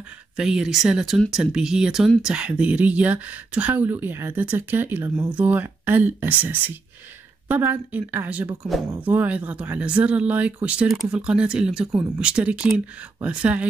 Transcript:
فهي رسالة تنبيهية تحذيرية تحاول إعادتك إلى الموضوع الأساسي. طبعا إن أعجبكم الموضوع اضغطوا على زر اللايك واشتركوا في القناة إن لم تكونوا مشتركين، وفعلوا.